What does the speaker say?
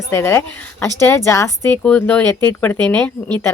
ಇದ್ದಾರೆ. ಅಷ್ಟೇ, ಜಾಸ್ತಿ ಕೂದಲು ಎತ್ತಿಟ್ಬಿಡ್ತೀನಿ ಈ ಥರ.